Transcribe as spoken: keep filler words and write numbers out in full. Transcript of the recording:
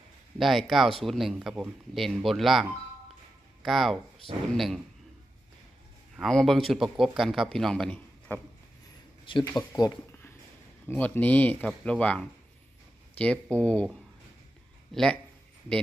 ได้ เก้าศูนย์หนึ่ง ครับผม เด่นบนล่าง เก้าศูนย์หนึ่ง เอามาเบิ่งชุดประกบกันครับพี่น้องบัดนี้ครับ ชุดประกบ งวดนี้ครับระหว่าง เจ๊ปู และ